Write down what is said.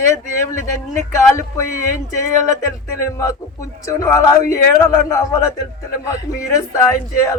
ఏం లేదు, అన్ని కాలిపోయి ఏం చేయాలో తెలుస్తలేదు మాకు. కూర్చొని అలా ఏడాలో నవ్వాలో తెలుస్తలేదు మాకు. మీరే సాయం చేయాలి.